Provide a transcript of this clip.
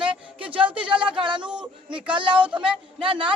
કે જલ્દી જલ્દ આ ખાડાનું નિકાલ લાવો તમે ને ના.